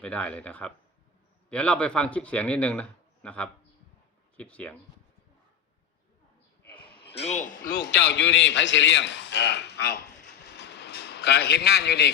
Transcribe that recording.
ไม่ได้เลยนะครับ เดี๋ยวเราไปฟังคลิปเสียงนิดนึงนะครับ คลิปเสียง ลูกเจ้าอยู่นี่ไผสิเลี้ยง เอาก็เฮ็ดงานอยู่นี่